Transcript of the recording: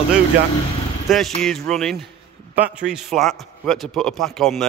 Do, Jack. There she is running. Battery's flat. We've had to put a pack on there.